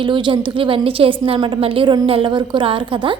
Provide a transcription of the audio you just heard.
జంతికలు ఇవన్నీ చేసింది అనమాట. మళ్ళీ 2 నెలల వరకు రారు కదా.